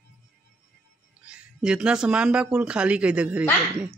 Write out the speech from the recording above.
जितना सामान बा कुल खाली कई दे घरे से अपने।